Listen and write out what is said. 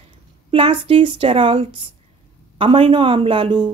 ప్లాస్టిస్టెరాల్స్, amino ఆమ్లాలు.